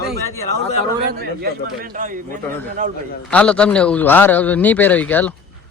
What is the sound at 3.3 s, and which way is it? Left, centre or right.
A man's voice, centre.